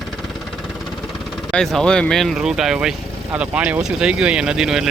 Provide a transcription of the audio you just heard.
Guys, હવે main route આવ્યો ભાઈ. આ તો પાણી ઓછું થઈ ગયું અહીંયા નદીનું એટલે.